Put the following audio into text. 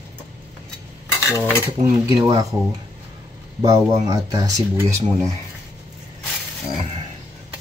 So, ito pong ginawa ko, bawang at sibuyas muna. Ayan.